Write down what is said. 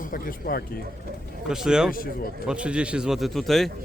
Takie szpaki. Kosztują? 30 zł. Po 30 zł tutaj.